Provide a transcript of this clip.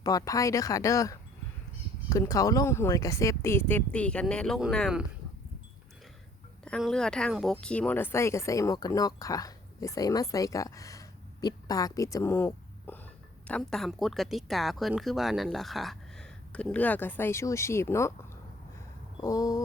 ปลอดภัยเด้อค่ะเด้อ ขึ้นเขาลงห้วยก็ safety safety กันแน่ลงน้ำ ทางเรือทางบกขี่มอเตอร์ไซค์ก็ใส่หมวกกันน็อกค่ะ ไปใส่มาใส่ก็ ปิดปากปิดจมูก ตามกฎกติกาเพิ่นคือว่านั่นล่ะค่ะ ขึ้นเรือก็ใส่ชูชีพเนาะ โอ้